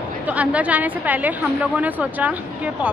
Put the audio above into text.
तो अंदर जाने से पहले हम लोगों ने सोचा कि।